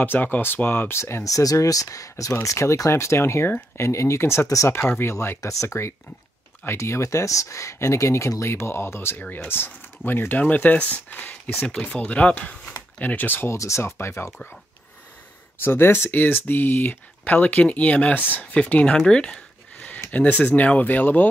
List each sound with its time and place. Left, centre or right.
0.0 s speech: left
0.9 s speech: left
1.2 s speech: left
2.4 s speech: left
5.4 s speech: left
13.5 s speech: left
15.6 s speech: left